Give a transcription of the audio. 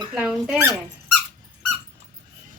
ఇట్లా ఉంటే.